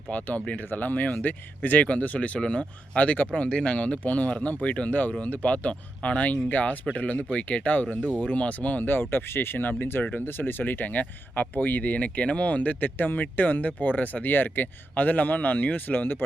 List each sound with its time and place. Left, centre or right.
0.1 s speech: left
4.1 s speech: left
8.8 s speech: left
10.0 s speech: left
10.2 s speech: left